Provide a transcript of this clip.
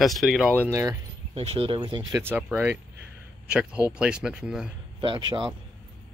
Test fitting it all in there, make sure that everything fits up right. Check the whole placement from the fab shop.